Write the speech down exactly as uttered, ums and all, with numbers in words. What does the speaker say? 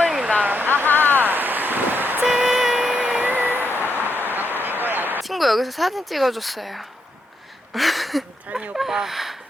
입니다. 아하. 짠! 친구 여기서 사진 찍어줬어요. 찬이 오빠.